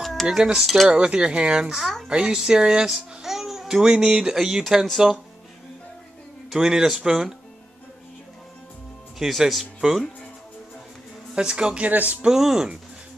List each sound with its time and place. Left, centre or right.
0.0 s cowbell: centre
0.3 s speech: centre
6.5 s speech: centre
9.2 s speech: centre
11.3 s speech: centre
11.9 s speech: right
12.3 s speech: centre